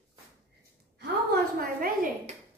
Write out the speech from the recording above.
How was my magic?